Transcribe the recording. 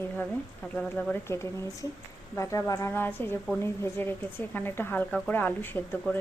এইভাবে পাতলা পাতলা করে কেটে নিয়েছি। ব্যাটার বানানো আছে, যে পনির ভেজে রেখেছি, এখানে একটু হালকা করে আলু সেদ্ধ করে।